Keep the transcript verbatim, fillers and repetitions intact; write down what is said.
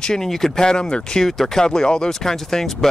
And you can pet them, they're cute, they're cuddly, all those kinds of things, but